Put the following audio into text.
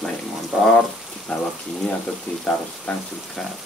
Naik motor dibawa gini atau ditaruh stang juga.